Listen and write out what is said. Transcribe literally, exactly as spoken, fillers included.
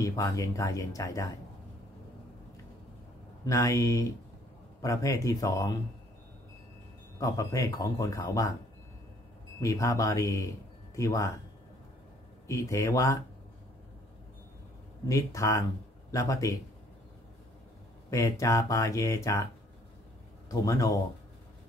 มีความเย็นกายเย็นใจได้ ใน ประเภทที่สอง ก็ประเภทของคนเขาบ้าง มีพระบาลีที่ว่า อิเถวะ นิทางลพติ เปจาปาเยจะ ทุมโน